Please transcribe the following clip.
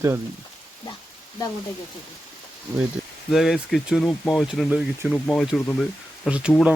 മതി. ഇതങ്ങോട്ടേക്ക് വെച്ചേക്ക്. വെയിറ്റ്. ഇതാ ഗൈസ്, കിച്ചുവിന് ഉപ്മാവ് വെച്ചിട്ടുണ്ട്. കിച്ചുവിന് ഉപ്മാവ് വെച്ച് കൊടുത്തിട്ടുണ്ട്. പക്ഷെ ചൂടാണ്.